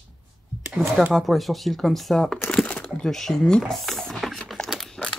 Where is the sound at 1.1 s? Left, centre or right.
Centre.